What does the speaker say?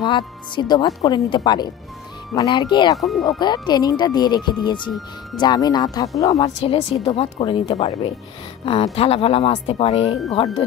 ভাত সিদ্ধ ভাত করে নিতে পারে, মানে আর কি এরকম ওকে ট্রেনিংটা দিয়ে রেখে দিয়েছি যে আমি না থাকলেও আমার ছেলে সিদ্ধ ভাত করে নিতে পারবে, থালা ফালা মাজতে পারে, ঘর।